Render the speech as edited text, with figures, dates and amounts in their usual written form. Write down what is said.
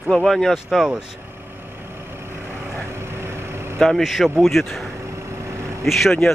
Котловане осталось. Там еще будет, еще не.